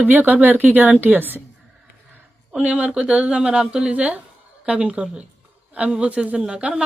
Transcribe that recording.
বিয়ে করবে আর কি গ্যারান্টি আছে? উনি আমার কইতে যে আমার আমতলি যে কাবিন করবে। আমি বলছি যে না, কারণ।